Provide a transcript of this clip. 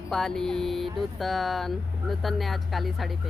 पाली, नूतन, नूतन ने आज काली साड़ी पहनी।